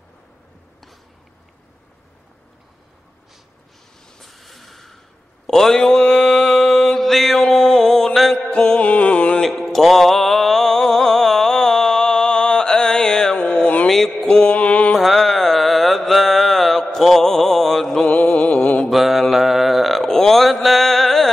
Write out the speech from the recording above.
وينذرونكم لقاء يومكم هذا؟ قالوا بلى.